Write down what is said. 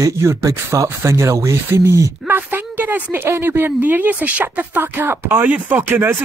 Get your big fat finger away from me. My finger isn't anywhere near you, so shut the fuck up. Aye, it fucking is.